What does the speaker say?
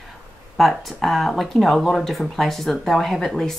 But like, you know, a lot of different places, they'll have at least